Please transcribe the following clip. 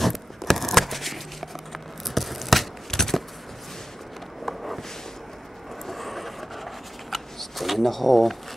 Stay in the hole.